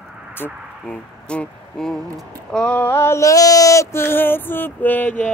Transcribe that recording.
Oh, I love to have some bread,